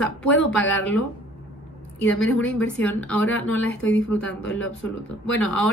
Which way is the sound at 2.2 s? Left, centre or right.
Centre.